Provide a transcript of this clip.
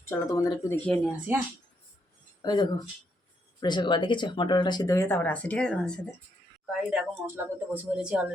চলো তোমাদের একটু দেখিয়ে নিয়ে আসি। হ্যাঁ, ওই দেখো প্রেশার কুকার দেখেছো, মটরটা সিদ্ধ হয়ে তারপরে আসি, ঠিক আছে তোমাদের সাথে। তাই দেখো মশলা করতে বসে পড়েছি।